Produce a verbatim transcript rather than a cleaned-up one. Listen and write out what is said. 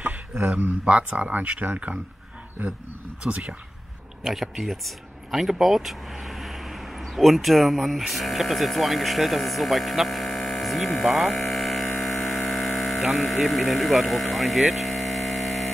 ähm, Barzahl einstellen kann, äh, zu sichern. Ja, ich habe die jetzt eingebaut und äh, man, ich habe das jetzt so eingestellt, dass es so bei knapp sieben Bar dann eben in den Überdruck reingeht.